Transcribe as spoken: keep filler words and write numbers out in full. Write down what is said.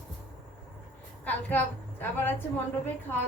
কালকে আবার আছে মণ্ডপে খাওয়া।